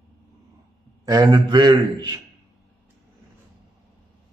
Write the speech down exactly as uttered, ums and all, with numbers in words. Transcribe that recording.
And it varies.